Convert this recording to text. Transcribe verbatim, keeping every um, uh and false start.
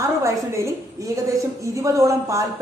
ആറ് വയസ്സിനിടയിൽ ഏകദേശം ഇരുപതോളം പാൽ.